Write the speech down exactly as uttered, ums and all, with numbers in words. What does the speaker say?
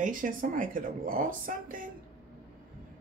Somebody could have lost something.